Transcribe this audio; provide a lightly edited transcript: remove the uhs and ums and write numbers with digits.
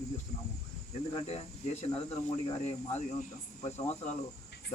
చేస్తున్నాము. ఎందుకంటే దేశ నరేంద్ర మోడీ గారే మాది 30 సంవత్సరాలు.